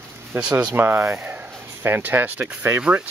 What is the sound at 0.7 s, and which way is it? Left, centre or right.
Speech, right.